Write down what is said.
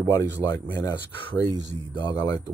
Everybody's like, man, that's crazy, dog. I like the